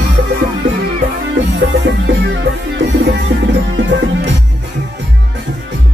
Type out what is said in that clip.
(no speech)